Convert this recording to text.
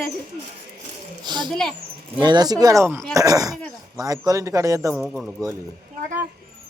వద్దులే. మేధసికి మేడం మా ఎక్కువ ఇంటికాడ చేద్దాం ఊకుండు గోలి. కాకా.